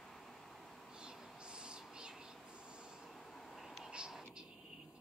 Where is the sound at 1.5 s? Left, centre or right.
Right.